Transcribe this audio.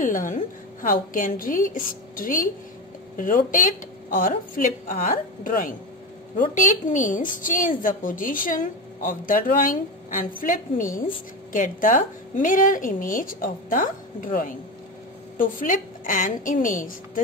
Learn how can rotate or flip our drawing. Rotate means change the position of the drawing and flip means get the mirror image of the drawing. To flip an image, the